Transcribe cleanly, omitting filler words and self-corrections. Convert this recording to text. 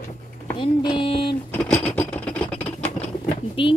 And then,